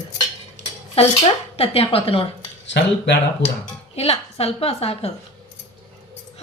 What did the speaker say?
ಸ್ವಲ್ಪ ತತ್ತಿ ಹಾಕೊಳತ್ತೆ ನೋಡು. ಸ್ವಲ್ಪ ಬೇಡ, ಪೂರ ಹಾಕು. ಇಲ್ಲ, ಸ್ವಲ್ಪ ಸಾಕದು.